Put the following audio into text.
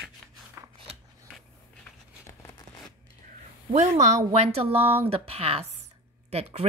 Wilma went along the path that